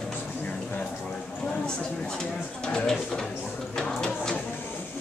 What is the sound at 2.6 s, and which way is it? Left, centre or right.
Speech, centre.